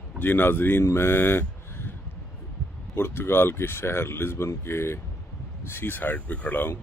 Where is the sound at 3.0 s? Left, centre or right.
Left.